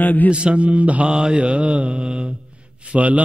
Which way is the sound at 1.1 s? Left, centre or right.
Right.